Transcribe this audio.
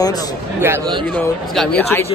Lunch. We got lunch. You know, it's got to be ice.